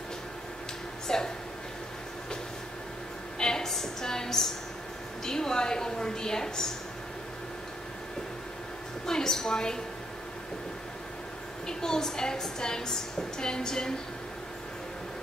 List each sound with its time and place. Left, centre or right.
1.0 s speech: centre
3.3 s a sound: centre
5.2 s a woman's voice: centre
9.0 s a woman's voice: centre
11.6 s a woman's voice: centre